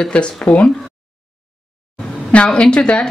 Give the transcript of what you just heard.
with a spoon. Now into that